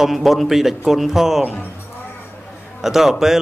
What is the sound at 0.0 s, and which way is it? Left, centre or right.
Speech, centre.